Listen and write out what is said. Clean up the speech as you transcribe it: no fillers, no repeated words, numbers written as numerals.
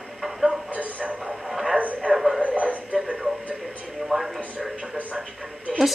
Note to self, as ever, it is difficult to continue my research under such conditions.